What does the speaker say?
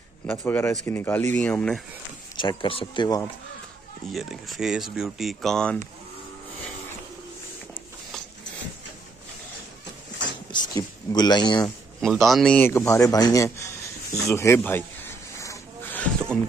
नथ वगैरह इसकी निकाली हुई है हमने, चेक कर सकते हो आप। ये देखें फेस ब्यूटी, कान, इसकी गुलाइयाँ। मुल्तान में ही एक हमारे भाई हैं जुहेब भाई, तो उन।